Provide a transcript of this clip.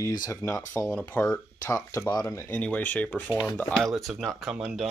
These have not fallen apart top to bottom in any way, shape, or form. The eyelets have not come undone.